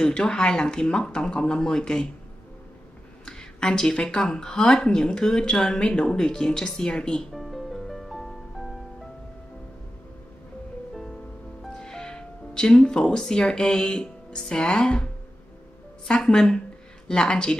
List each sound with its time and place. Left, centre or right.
0.0 s speech: centre
3.3 s speech: left
7.3 s music: centre
11.7 s speech: centre
16.1 s speech: centre